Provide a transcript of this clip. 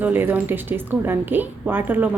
లేదో అని టెస్ట్ చేసుకోవడానికి వాటర్లో.